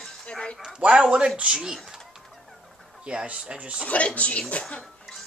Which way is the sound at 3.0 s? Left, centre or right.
Right.